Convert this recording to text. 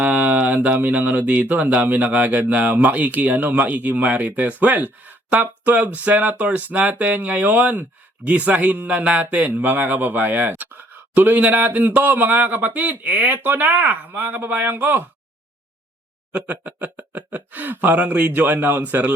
Ang dami ng ano dito, ang dami na kagad na makiki marites. Well, top 12 senators natin ngayon, gisahin na natin, mga kababayan. Tuloy na natin to, mga kapatid. Eto na, mga kababayan ko. Parang radio announcer.